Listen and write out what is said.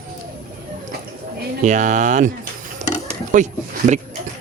Yan. Uy, balik.